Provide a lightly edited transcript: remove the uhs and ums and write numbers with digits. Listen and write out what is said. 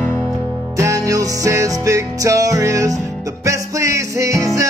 Daniel says Victoria's the best place he's